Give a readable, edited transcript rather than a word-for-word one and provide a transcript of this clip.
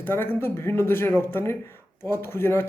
তারা কিন্তু বিভিন্ন দেশের রপ্তানির পথ খুঁজে নেওয়ার।